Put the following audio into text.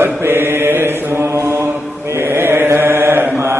பேசும் வேட.